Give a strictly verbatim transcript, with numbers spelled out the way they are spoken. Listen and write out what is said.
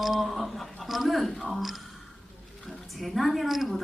저는 어, 재난이라기보다.